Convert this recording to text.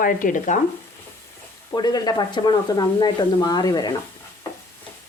വഴറ്റിയെടുക്കാം. പൊടികളുടെ പച്ചമണമൊക്കെ നന്നായിട്ടൊന്ന് മാറി വരണം.